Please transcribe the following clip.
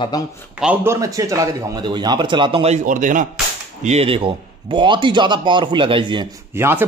हूँ आउटडोर में अच्छे चला के दिखाऊंगा। देखो यहाँ पर चलाता हूँ गाइस और देखना, ये देखो बहुत ही ज्यादा पावरफुल है गाइस ये। यहाँ से।